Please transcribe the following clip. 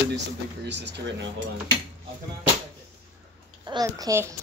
Do something for your sister right now. Hold on. I'll come out in a second. Okay.